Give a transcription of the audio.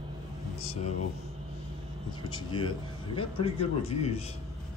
And so that's what you get. They got pretty good reviews.